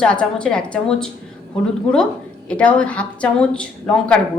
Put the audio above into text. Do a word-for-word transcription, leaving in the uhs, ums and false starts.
চা চামচের এক চামচ হলুদ গুঁড়ো, এটাও হাফ চামচ লঙ্কার গুঁড়ো।